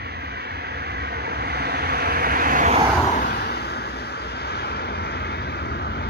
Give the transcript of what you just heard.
(no speech)